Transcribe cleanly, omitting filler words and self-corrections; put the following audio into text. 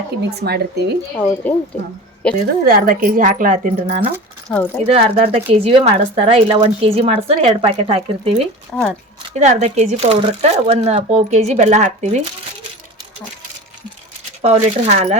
ಹಾಕಿ mix ಮಾಡಿರ್ತೀವಿ. ಹೌದ್ರಿ aunty. ಇದು ಅರ್ಧ ಕೆಜಿ ಹಾಕ್ಲಾತ್ತೀನಿ ನಾನು. ಹೌದಾ? ಇದು ಅರ್ಧ ಅರ್ಧ ಕೆಜಿವೇ ಮಾಡಿಸ್ತಾರ, ಇಲ್ಲ 1 ಕೆಜಿ ಮಾಡಿಸ್ತಾರೆ, 2 ಪ್ಯಾಕೆಟ್ ಹಾಕಿರ್ತೀವಿ. ಇದು ಅರ್ಧ ಕೆಜಿ ಪೌಡ್ರಕ್ಕೆ 1 ಪಾವ್ ಕೆಜಿ ಬೆಲ್ಲ ಹಾಕ್ತೀವಿ, ಪಾವ್ ಲೀಟ್ರ್ ಹಾಲ.